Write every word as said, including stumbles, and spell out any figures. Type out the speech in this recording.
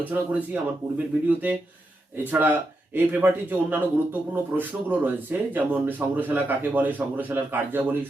আলোচনা করেছি আমার পূর্বের ভিডিওতে। এছাড়া এই পেপারটির যে অন্যান্য গুরুত্বপূর্ণ প্রশ্নগুলো রয়েছে, যেমন সংগ্রহশালা কাকে বলে, সংগ্রহশালার কার্যাবলী।